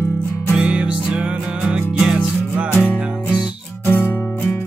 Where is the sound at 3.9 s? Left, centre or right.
Left.